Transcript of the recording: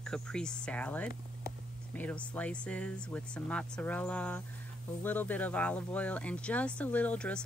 Caprese salad, tomato slices with some mozzarella, a little bit of olive oil, and just a little drizzle.